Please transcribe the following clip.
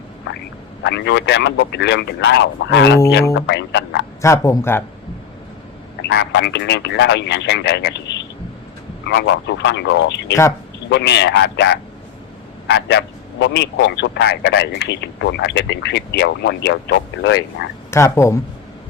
ฝันอยู่แต่มันบ่เป็นเรื่องเป็นราวมาหาเทียมก็ไปจังซั่นล่ะ ครับผมครับ คันหาฝันเป็นเรื่องเป็นราวอีหยังจังใดก็สิมาบอกสู่ฟังดอก ครับ บ่แน่อาจจะบ่มีโค้งสุดท้ายก็ได้จังซี่เป็นต้นอาจจะเป็นคลิปเดียวม้วนเดียวจบไปเลยนะ ครับผม